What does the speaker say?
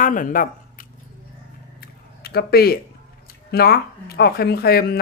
ติเหมือนแบบ กะปิ เนาะออกเค็มๆ